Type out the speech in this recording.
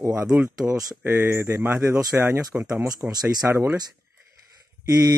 O adultos de más de 12 años contamos con 6 árboles. Y